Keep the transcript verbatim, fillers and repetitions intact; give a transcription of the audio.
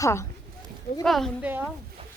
여기가 뭔데요?